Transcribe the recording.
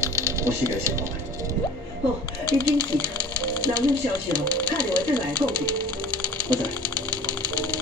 我试共伊先看觅。好，你紧去，人有消息吼，敲电话转来讲者。我知。